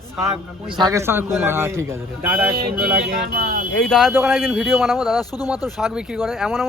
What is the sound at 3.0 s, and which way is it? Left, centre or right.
Speech, right.